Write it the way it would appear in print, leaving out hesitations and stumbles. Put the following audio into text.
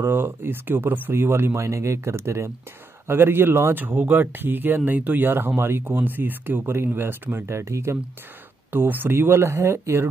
इसके ऊपर फ्री वाली माइनिंग करते रहें। अगर ये लॉन्च होगा ठीक है, नहीं तो यार हमारी कौन सी इसके ऊपर इन्वेस्टमेंट है, ठीक है। तो फ्री वाला है, एयर।